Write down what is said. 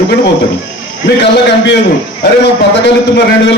పోతాడు. మీ కళ్ళ కనిపించదు. అరే మాకు పథకాలు ఇస్తున్నారు 2000.